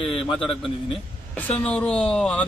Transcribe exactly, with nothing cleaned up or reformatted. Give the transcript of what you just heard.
ಮಾತಾಡಕ್ಕೆ ಬಂದಿದ್ದೀನಿ. ದರ್ಶನ್ ಅವರು.